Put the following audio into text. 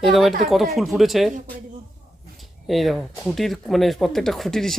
এই দেখো এটাতে কত ফুল ফুটেছে। এই দেখো খুঁটির মানে প্রত্যেকটা খুঁটির।